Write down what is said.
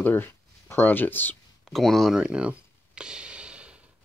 Other projects going on right now.